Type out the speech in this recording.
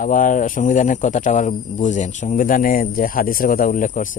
আবার সংবিধানের কথাটা আবার বুঝেন, সংবিধানে যে হাদিসের কথা উল্লেখ করছে।